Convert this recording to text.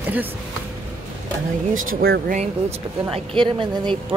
It is, and I used to wear rain boots, but then I get them and then they